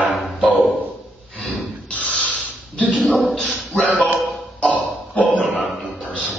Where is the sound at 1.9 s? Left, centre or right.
Left.